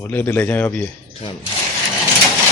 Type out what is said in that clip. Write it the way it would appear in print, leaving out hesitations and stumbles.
เริ่มได้เลยใช่ไหมครับพี่ ครับ